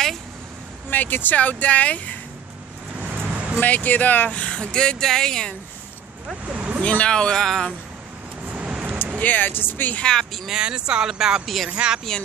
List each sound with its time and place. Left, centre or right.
0.8 s speech: left
3.0 s vehicle: right
3.5 s speech: left
6.4 s a sound: right
6.8 s speech: centre
8.5 s vehicle: centre
9.2 s speech: left
9.9 s speech: centre
10.5 s speech: centre